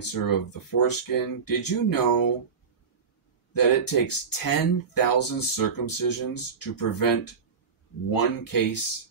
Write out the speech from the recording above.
Of the foreskin. Did you know that it takes 10,000 circumcisions to prevent one case?